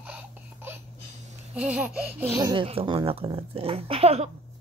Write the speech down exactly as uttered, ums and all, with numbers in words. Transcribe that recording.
Ano itong anak ko natin?